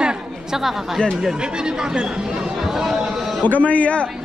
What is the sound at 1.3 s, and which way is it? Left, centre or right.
Chatter, right.